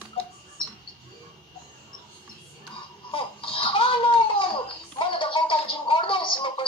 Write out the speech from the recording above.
Ah, não, mano. Mano, dá vontade de engordar esse meu personagem.